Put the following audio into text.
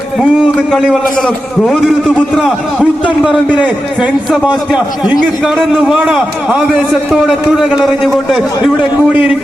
മൂന്ന് കളിവള്ളങ്ങളും ഗോതുരുത്തുപുത്ര പുത്തൻപറമ്പിലെ സെന്റ് സെബാസ്റ്റ്യ ഇങ്ങ് കടന്നു വാട. ആവേശത്തോടെ തുഴകളെറിഞ്ഞുകൊണ്ട് ഇവിടെ കൂടിയിരിക്കുന്ന.